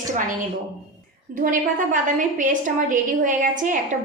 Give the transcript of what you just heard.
বানিয়ে নেব। ধনেপাতা বাদামের পেস্ট আমার রেডি হয়ে গেছে। একটা